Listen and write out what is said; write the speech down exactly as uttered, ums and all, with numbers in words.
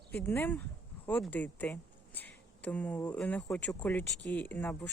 Під ним ходити. Тому не хочу колючки на.